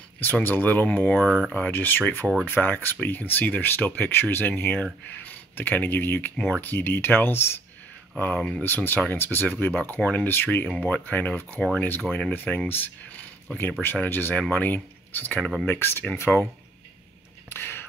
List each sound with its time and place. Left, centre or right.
0.2 s speech: left
8.4 s speech: centre
8.6 s speech: left
17.5 s a sound: left